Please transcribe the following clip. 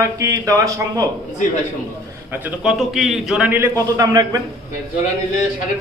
কি দেওয়া সম্ভব? জি ভাই, সম্ভব। আচ্ছা, তো কত কি জোড়া নিলে কত দাম রাখবেন? জোড়া নিলে।